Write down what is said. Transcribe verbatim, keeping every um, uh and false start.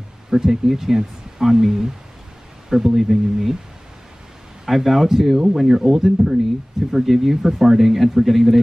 For taking a chance on me, for believing in me. I vow to, when you're old and pruny, to forgive you for farting and forgetting that I